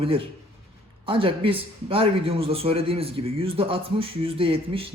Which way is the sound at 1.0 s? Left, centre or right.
Centre.